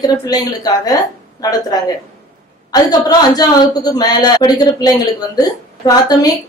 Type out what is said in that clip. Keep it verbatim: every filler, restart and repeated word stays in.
பிள்ளைங்களுக்காக நடத்துறாங்க. அதுக்கப்புறம் அஞ்சாம் வகுப்புக்கு மேல படிக்கிற பிள்ளைங்களுக்கு வந்து பிராத்தமிக்.